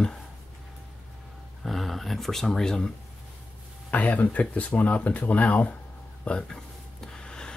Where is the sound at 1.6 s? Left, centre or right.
Centre.